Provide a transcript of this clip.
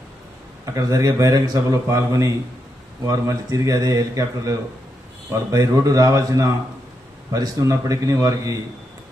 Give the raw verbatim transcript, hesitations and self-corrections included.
అక్కడ జరిగే బహిరంగ సభలో పాల్గొని వారు మళ్ళీ తిరిగి అదే హెలికాప్టర్లో వారు బై రోడ్డు రావాల్సిన పరిస్థితి ఉన్నప్పటికీ వారికి.